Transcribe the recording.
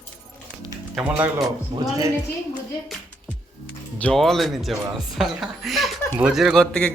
কেমন লাগলো ভোজ খেয়ে? জল এনেছে বাস। ভোজের ঘর থেকে।